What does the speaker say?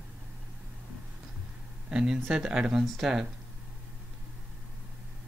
And inside the advanced tab,